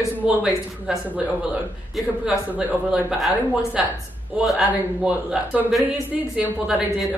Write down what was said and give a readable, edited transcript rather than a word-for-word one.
There's more ways to progressively overload. You can progressively overload by adding more sets or adding more reps. So I'm going to use the example that I did